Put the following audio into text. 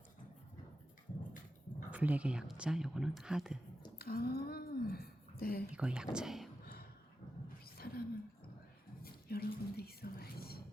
블랙의 약자, 요거는 하드. 아, 네. 이거 약자예요. 사람은 여러 군데 있어봐야지.